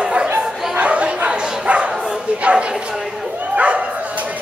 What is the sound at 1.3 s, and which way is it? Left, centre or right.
Bow-wow, right.